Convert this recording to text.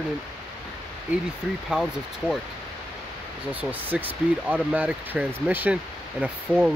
183 pounds of torque. There's also a 6-speed automatic transmission and a 4.